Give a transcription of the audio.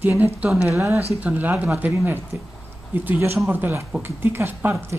Tiene toneladas y toneladas de materia inerte. Y tú y yo somos de las poquiticas partes.